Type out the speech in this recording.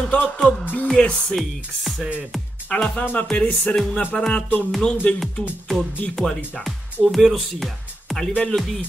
8 BSX ha la fama per essere un apparato non del tutto di qualità, ovvero sia a livello di